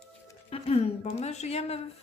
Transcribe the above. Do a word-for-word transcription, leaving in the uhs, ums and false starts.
Bo my żyjemy.